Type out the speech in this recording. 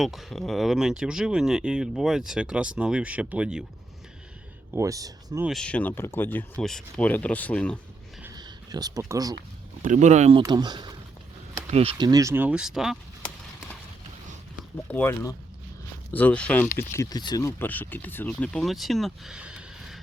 Елементів живлення, і відбувається якраз налив ще плодів. Ось. Ну, ось ще на прикладі, ось поряд рослина. Зараз покажу. Прибираємо там трошки нижнього листа. Буквально залишаємо під китиці. Ну, перша китиця тут неповноцінна.